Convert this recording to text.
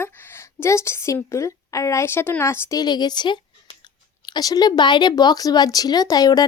Just simple. আর রাইসা তো নাচতেই লেগেছে। আসলে বাইরে বক্স বাজছিল, তাই ওরা।